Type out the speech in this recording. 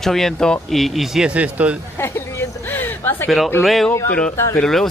Viento y si es esto. El viento. Pasa que Pero luego.